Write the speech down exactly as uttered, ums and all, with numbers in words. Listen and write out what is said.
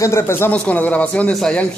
Gente, empezamos con las grabaciones allá en